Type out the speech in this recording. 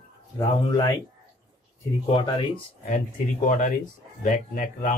Round line 3/4 inch and 3/4 inch back neck round.